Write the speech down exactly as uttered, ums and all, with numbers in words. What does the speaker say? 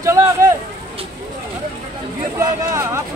चलो आगे, गिर जाएगा।